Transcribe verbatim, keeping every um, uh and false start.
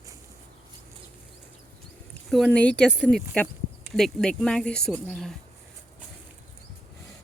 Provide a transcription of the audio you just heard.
ตัวนี้จะสนิทกับเด็กๆมากที่สุดนะคะ